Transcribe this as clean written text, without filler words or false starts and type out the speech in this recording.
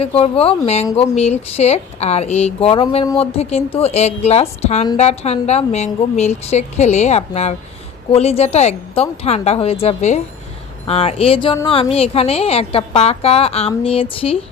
করব mango milkshake. আর এই গরমের মধ্যে কিন্তু এক গ্লাস ঠান্ডা ঠান্ডা ম্যাঙ্গো মিল্কশেক খেলে আপনার কলিজাটা একদম ঠান্ডা হয়ে যাবে। আর এজন্য আমি এখানে একটা পাকা আম নিয়েছি।